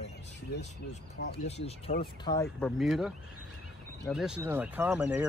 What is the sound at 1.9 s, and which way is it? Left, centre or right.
Speech, left.